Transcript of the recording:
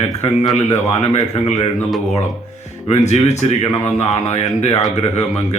വാനമേഘങ്ങളിൽ എഴുന്നള്ളുവോളം ഇവൻ ജീവിച്ചിരിക്കണമെന്നാണ് എന്റെ ആഗ്രഹമെങ്കിൽ.